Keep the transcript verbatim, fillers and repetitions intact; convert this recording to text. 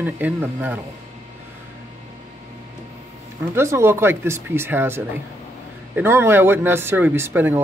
In the metal. It doesn't look like this piece has any. And normally I wouldn't necessarily be spending a